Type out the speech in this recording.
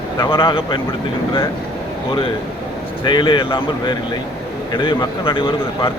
தவறாக பயன்படுத்துகின்ற ஒரு செயலே இல்லாமல் வேறில்லை. எனவே மக்கள் அனைவரும் இதை பார்க்க.